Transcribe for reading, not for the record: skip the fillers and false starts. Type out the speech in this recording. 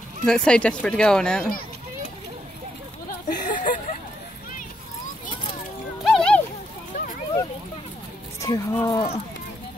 Looks so desperate to go on it. It's too hot.